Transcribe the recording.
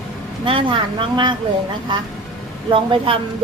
น่าทานมาก ๆ เลยนะคะ ลองไปทำ